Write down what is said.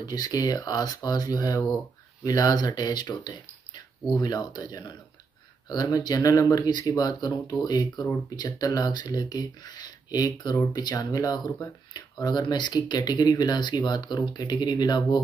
जिसके आसपास जो है वो विलास अटैच्ड होते हैं, वो विला होता है जनरल नंबर। अगर मैं जनरल नंबर की इसकी बात करूं तो 1 करोड़ 75 लाख से लेके 1 करोड़ 95 लाख रुपए। और अगर मैं इसकी कैटेगरी विलास की बात करूं, कैटेगरी विला वो।